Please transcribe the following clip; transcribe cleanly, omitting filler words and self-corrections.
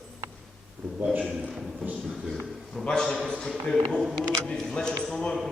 Про бачення на перспективу. Про бачення перспектив. Ну, дивіться, значить, основною